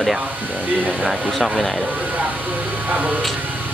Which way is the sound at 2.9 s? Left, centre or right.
Right.